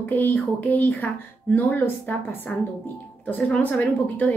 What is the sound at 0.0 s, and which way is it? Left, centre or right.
A woman's voice, left.